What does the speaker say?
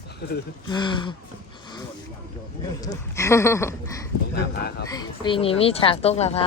ตกหน้าผาครับ ปีนี้มีฉากตกหน้าผา